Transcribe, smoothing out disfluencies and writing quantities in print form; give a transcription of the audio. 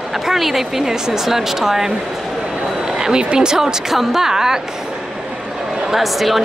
Apparently they've been here since lunchtime and we've been told to come back. That's still on.